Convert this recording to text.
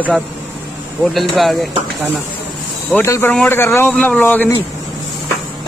साथ होटल पे आ गए खाना। होटल प्रमोट कर रहा हूँ, अपना ब्लॉग नहीं।